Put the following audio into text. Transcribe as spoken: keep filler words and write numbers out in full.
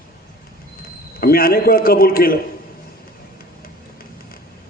मी अनेक वेळा कबूल केलं.